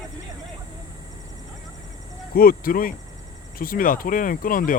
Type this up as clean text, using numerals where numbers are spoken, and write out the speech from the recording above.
Good 드로잉 좋습니다. 토레이라님 끊었는데요.